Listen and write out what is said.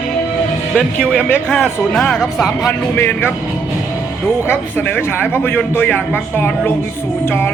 BenQ MX 505ครับ 3,000 ลูเมนครับ ดูครับเสนอฉายภาพยนตร์ตัวอย่างบางตอนลงสู่จอ